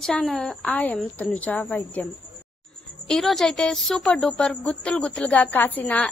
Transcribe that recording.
Channel. I'm Tanuja Vaidyam. ఈరోజైతే super duper గుత్తులు గుత్తులుగా కాసిన